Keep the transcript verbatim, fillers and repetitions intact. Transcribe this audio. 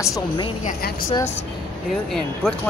WrestleMania Axxess here in Brooklyn.